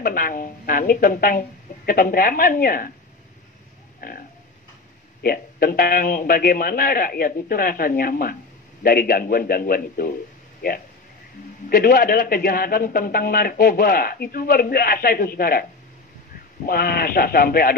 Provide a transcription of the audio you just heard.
Menangani tentang ketentramannya. Nah, ya, tentang bagaimana rakyat itu rasa nyaman dari gangguan-gangguan itu. Ya. Kedua adalah kejahatan tentang narkoba. Itu luar biasa itu sekarang. Masa sampai ada